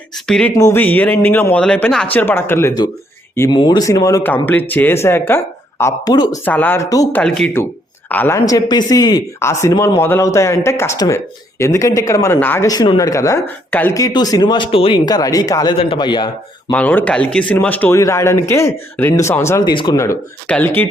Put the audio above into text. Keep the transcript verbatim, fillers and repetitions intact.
Spirit movie year ఎండింగ్లో మొదలైపోయినా ఆశ్చర్యపడక్కర్లేదు. ఈ మూడు సినిమాలు కంప్లీట్ చేశాక అప్పుడు సలార్ టూ, కల్కి టూ. అలా అని చెప్పేసి ఆ సినిమాలు మొదలవుతాయంటే కష్టమే. ఎందుకంటే ఇక్కడ మన నాగశ్విన్ ఉన్నాడు కదా, కల్కి two cinema story ఇంకా రెడీ కాలేదంట భయ్యా. మనోడు కల్కి సినిమా స్టోరీ రాయడానికే రెండు సంవత్సరాలు తీసుకున్నాడు. కల్కి.